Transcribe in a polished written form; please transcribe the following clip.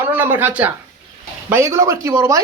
নম্বর খাঁচা। ভাই, এগুলো আবার কি বড় ভাই?